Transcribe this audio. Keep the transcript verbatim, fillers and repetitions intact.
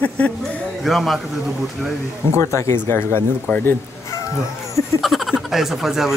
Grama a marca do Boto, ele vai ver. Vamos cortar aquele garfo jogado dentro do quarto dele? Vamos. Aí, rapaziada.